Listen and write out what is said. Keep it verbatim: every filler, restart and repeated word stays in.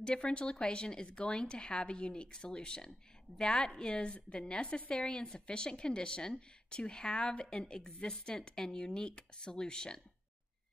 Differential equation is going to have a unique solution. That is the necessary and sufficient condition to have an existent and unique solution.